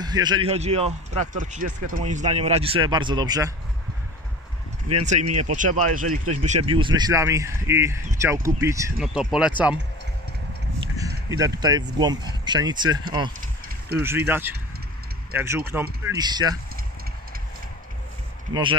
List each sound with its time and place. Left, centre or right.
0.0 s a man's voice: centre
4.9 s speech: right
5.5 s a man's voice: right; by 9.5 s centre
11.2 s a man's voice: centre
14.0 s a man's voice: centre
18.5 s a man's voice: centre